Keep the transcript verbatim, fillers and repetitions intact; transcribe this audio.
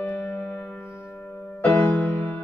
(no speech)